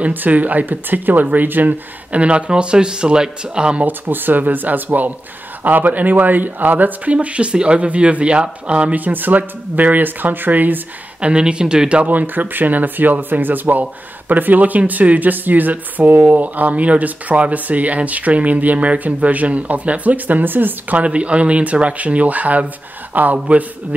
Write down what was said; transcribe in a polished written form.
Into a particular region, and then I can also select multiple servers as well. But anyway, that's pretty much just the overview of the app. You can select various countries, and then you can do double encryption and a few other things as well. But if you're looking to just use it for, you know, just privacy and streaming the American version of Netflix, then this is kind of the only interaction you'll have with